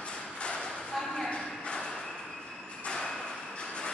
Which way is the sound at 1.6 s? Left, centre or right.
Centre.